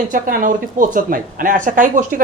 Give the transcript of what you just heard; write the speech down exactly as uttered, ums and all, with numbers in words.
त्यांच्या कानावरती पोचत नाही आणि अशा काही गोष्टी.